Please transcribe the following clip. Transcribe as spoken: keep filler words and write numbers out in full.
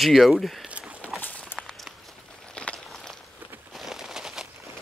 Geode.